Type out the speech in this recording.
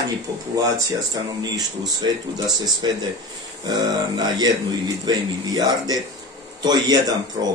Populacija stanovništva u svetu da se svede na 1 ili 2 milijarde. To je jedan problem.